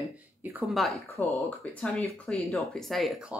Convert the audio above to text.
You come back, you cook. By the time you've cleaned up, it's 8 o'clock.